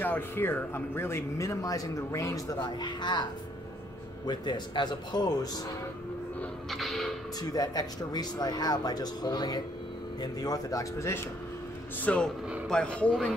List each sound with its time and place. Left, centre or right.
0.0 s speech: left
4.3 s speech: left
6.7 s music: centre
7.5 s speech: left
12.0 s a man's voice: centre